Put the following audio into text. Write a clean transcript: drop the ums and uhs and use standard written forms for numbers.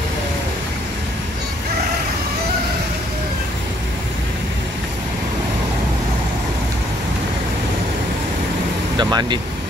Udah mandi.